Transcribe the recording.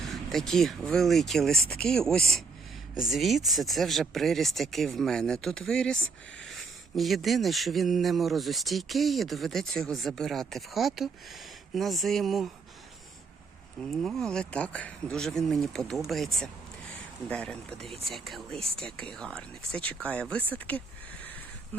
Такі великі листки, ось звідси це вже приріст, який в мене тут виріс. Єдине, що він не морозостійкий, і доведеться його забирати в хату на зиму. Ну, але так, дуже він мені подобається. Дерен, подивіться, яке листя, який гарний. Все чекає висадки.